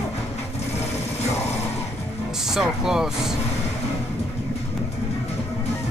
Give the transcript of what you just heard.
So close.